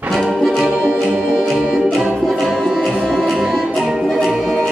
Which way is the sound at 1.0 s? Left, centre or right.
Centre.